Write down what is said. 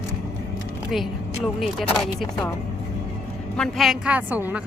นี่ลูกนี่722มันแพงค่าส่งนะคะ